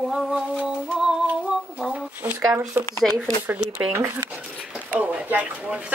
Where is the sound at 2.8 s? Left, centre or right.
Right.